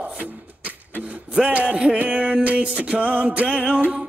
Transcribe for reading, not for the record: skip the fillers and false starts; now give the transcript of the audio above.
That hair needs to come down.